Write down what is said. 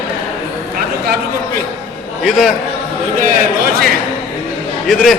ಕಾಜು ಕಾಜು ಬರ್ಫಿ. ಇದು? ಇದು ದೋಸೆ. ಇದ್ರಿ?